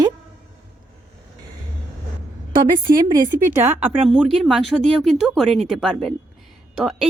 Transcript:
তবে সেম রেসিপিটা আপনারা মুরগির মাংস দিয়েও কিন্তু করে নিতে পারবেন। তো এই